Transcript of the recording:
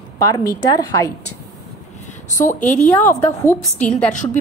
Per meter height. So area of the hoop steel that should be